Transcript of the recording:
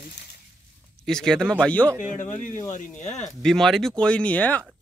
इस खेत में भाइयों पेड़ में भी बीमारी नहीं है, बीमारी भी कोई नहीं है।